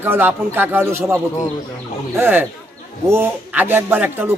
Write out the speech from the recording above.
হলো আপন কাকা হলো সভাপতি। হ্যাঁ, ও আগে একবার একটা লোক।